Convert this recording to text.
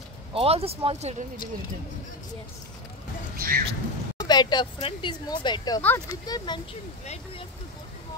All the small children it is written. Yes. Better. Front is more better. Ma, did they mention where do we have to go tomorrow?